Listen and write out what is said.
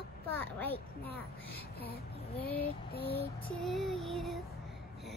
But right now, happy birthday to you.